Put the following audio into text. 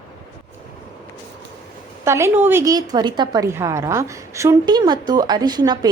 ತಲೆನೋವಿಗೆ ತ್ವರಿತ ಪರಿಹಾರ: ಶುಂಠಿ ಮತ್ತು ಅರಿಶಿನ.